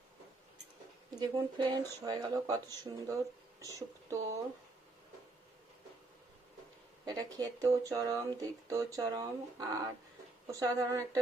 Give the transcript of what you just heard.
দেখুন ফ্রেন্ডস, হয়ে গেল কত সুন্দর শুক্তো। এটা খেতেও চরম, দেখতেও চরম, আর অসাধারণ একটা।